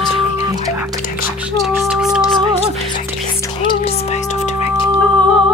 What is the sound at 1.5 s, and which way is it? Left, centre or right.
Music, centre.